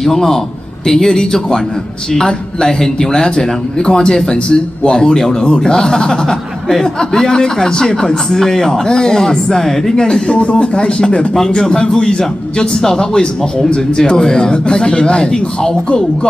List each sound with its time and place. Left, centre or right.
0.0 s speech: centre